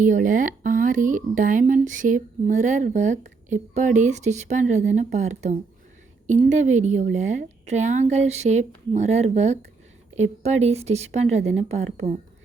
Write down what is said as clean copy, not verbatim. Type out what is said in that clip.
வீடியோவில் ஆரி diamond shape mirror work எப்படி stitch பண்ணுறதுன்னு பார்த்தோம். இந்த வீடியோவில் triangle shape mirror work எப்படி ஸ்டிச் பண்ணுறதுன்னு பார்ப்போம்.